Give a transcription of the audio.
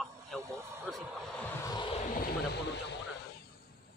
L1 Racing Park. Khi mà Apollo cho món này.